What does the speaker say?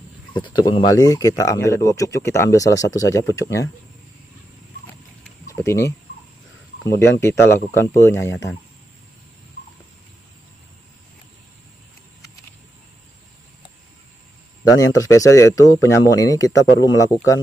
Kita tutup kembali, kita ambil dua pucuk, kita ambil salah satu saja pucuknya. Seperti ini. Kemudian kita lakukan penyayatan. Dan yang terspesial yaitu penyambungan ini kita perlu melakukan